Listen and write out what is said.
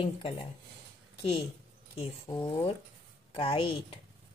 Pink color. K, K for kite.